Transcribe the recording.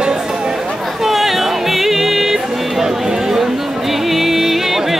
Fire me beyond the.